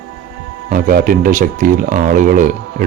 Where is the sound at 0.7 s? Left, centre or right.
Right.